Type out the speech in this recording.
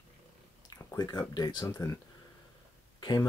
Quick update. Something came